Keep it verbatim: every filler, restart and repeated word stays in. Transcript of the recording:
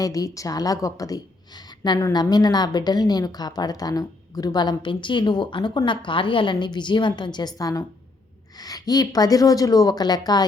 అనేది చాలా గొప్పది. నన్ను నమ్మిన నా బిడ్డల్ని నేను కాపాడతాను. గురుబలం పెంచి నువ్వు అనుకున్న కార్యాలన్నీ విజయవంతం చేస్తాను. ఈ పది రోజులు ఒక లెక్క.